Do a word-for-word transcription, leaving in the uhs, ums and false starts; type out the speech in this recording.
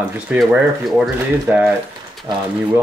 Just be aware if you order these that um, you will